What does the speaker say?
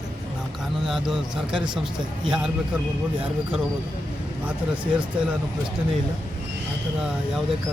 ನಾವು ಕಾನೂನು, ಅದು ಸರ್ಕಾರಿ ಸಂಸ್ಥೆ, ಯಾರು ಬೇಕಾದ್ರೂ ಬರ್ಬೋದು, ಯಾರು ಬೇಕಾದ್ರೂ ಹೋಗ್ಬೋದು. ಆ ಥರ ಸೇರಿಸ್ತಾ ಇಲ್ಲ ಅನ್ನೋ ಪ್ರಶ್ನೆನೇ ಇಲ್ಲ. ಆ ಥರ ಯಾವುದೇ ಕಾರಣ.